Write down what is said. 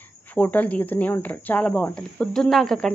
ఫోటోలు దిగుతూనే ఉంటారు. చాలా బాగుంటుంది. పొద్దున్న దాకా.